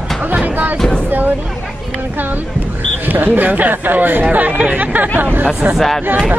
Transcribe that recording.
We're going to go to the facility. You want to come? He knows that story and everything. That's the sad thing.